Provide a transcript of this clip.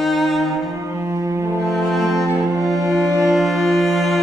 (no speech)